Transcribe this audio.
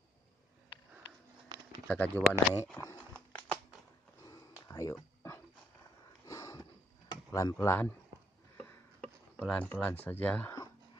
Kita akan coba naik. Ayo. Pelan-pelan. Pelan-pelan saja.